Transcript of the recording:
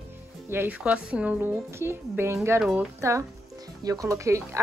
E aí ficou assim o look, bem garota. E eu coloquei